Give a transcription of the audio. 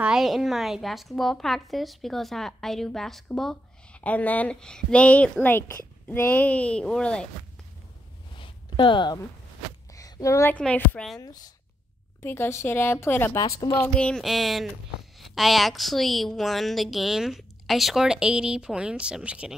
In my basketball practice because I do basketball, and then they were like, they're like my friends because today I played a basketball game and I actually won the game. I scored 80 points. I'm just kidding.